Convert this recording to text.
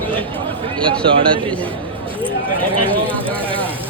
138.